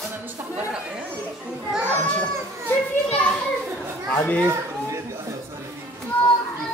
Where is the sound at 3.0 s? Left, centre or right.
Centre.